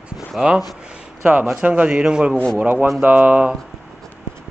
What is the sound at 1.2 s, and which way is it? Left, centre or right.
Speech, right.